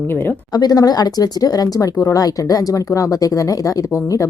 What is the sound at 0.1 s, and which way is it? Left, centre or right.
Speech, left.